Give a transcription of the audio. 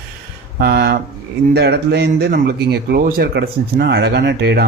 இந்த இடத்துலேருந்து நம்மளுக்கு இங்கே க்ளோஷர் கிடச்சிச்சின்னா அழகான ட்ரேடாக.